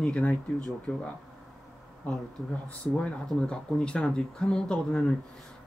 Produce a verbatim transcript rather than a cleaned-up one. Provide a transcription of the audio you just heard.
に行けないっていう状況があると、いや、すごいなと思って、学校に行きたいなんて一回も思ったことないのに。